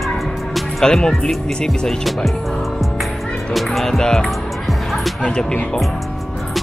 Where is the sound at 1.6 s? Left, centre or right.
Centre.